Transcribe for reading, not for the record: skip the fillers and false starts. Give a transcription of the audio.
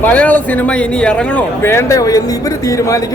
മലയാള cinema ഇനി ഇറങ്ങണോ വേണ്ടയോ എന്ന് ഇവർ തീരുമാനിക്കും.